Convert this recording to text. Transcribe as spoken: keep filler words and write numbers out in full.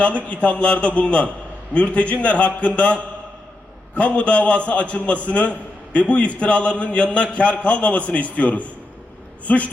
İthamlarda bulunan mürtecimler hakkında kamu davası açılmasını ve bu iftiralarının yanına kar kalmamasını istiyoruz. Suç.